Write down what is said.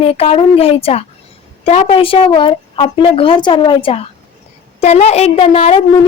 काढून घ्यायचा. त्या पैशावर आपले घर चालवायचा. त्याला एकदा नारद मुनी.